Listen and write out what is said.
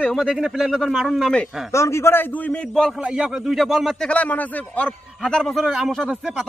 ওমা দেখি না প্লেয়ার যখন মারণ নামে তখন কি করে এই 2 মিনিট বল খেলা, ইয়া দুইটা বল মারতে খেলায় মনে হচ্ছে ওর হাজার বছরের আমসা হচ্ছে পাতা।